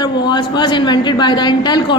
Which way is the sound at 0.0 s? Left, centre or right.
Centre.